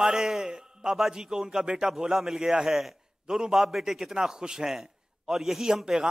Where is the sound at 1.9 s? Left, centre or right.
Centre.